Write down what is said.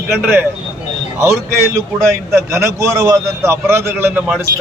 ಕಂಡ್ರೆ ಅವ್ರ ಕೈಯಲ್ಲೂ ಕೂಡ ಇಂಥ ಘನಘೋರವಾದಂಥ ಅಪರಾಧಗಳನ್ನು ಮಾಡಿಸ್ತಾ.